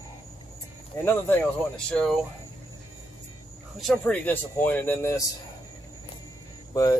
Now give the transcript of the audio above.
Another thing I was wanting to show, which I'm pretty disappointed in this, but